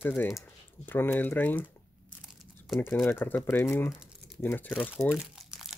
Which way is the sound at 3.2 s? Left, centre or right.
Left.